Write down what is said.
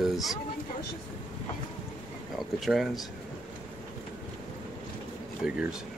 Is Alcatraz figures.